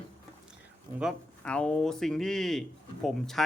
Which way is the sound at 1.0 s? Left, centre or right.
Centre.